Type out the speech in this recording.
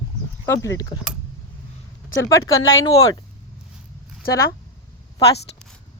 Complete कर. चल पटकन लाईन ओढ. चला फास्ट.